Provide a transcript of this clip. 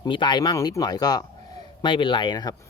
มีตายมั่งนิดหน่อยก็ ไม่เป็นไรนะครับ